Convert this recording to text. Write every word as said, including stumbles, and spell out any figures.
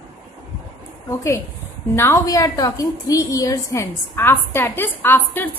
Okay, now we are talking three years hence. After, that is after.